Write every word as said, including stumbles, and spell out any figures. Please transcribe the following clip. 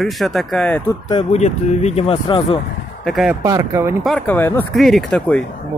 Крыша такая. Тут будет, видимо, сразу такая парковая, не парковая, но скверик такой.